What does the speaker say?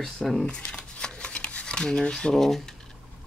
And then there's little